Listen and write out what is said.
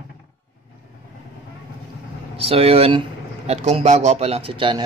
So yun, at kung bago ka pa lang sa channel,